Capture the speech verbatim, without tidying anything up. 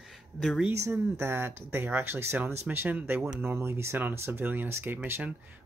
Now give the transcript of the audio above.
The reason that they are actually sent on this mission, they wouldn't normally be sent on a civilian escape mission,